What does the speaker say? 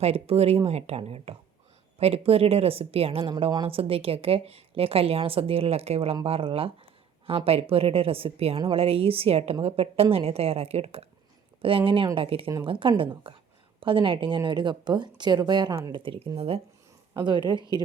പരിപ്പ് കറിയുമായിട്ടാണ് കേട്ടോ. പരിപ്പ് കറിയുടെ റെസിപ്പിയാണ്. നമ്മുടെ ഓണസദ്യക്കൊക്കെ അല്ലെങ്കിൽ കല്യാണ സദ്യകളിലൊക്കെ വിളമ്പാറുള്ള ആ പരിപ്പ് കറിയുടെ റെസിപ്പിയാണ്. വളരെ ഈസി ആയിട്ട് നമുക്ക് പെട്ടെന്ന് തന്നെ തയ്യാറാക്കി എടുക്കാം. അപ്പോൾ അതെങ്ങനെയാണ് ഉണ്ടാക്കിയിരിക്കുന്നത് നമുക്ക് കണ്ടു നോക്കാം. അപ്പോൾ അതിനായിട്ട് ഞാൻ ഒരു കപ്പ് ചെറുപയറാണ് എടുത്തിരിക്കുന്നത്. അതൊരു